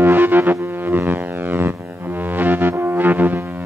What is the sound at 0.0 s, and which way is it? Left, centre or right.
Music, right.